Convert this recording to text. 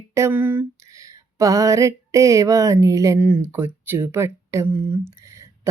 പാറട്ടെ വാനിലൻ കൊച്ചുപട്ടം.